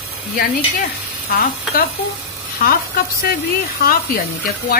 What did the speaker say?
यानी कि half cup से भी हाफ, यानी कि।